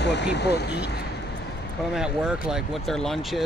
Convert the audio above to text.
What people eat when I'm at work, like what their lunch is.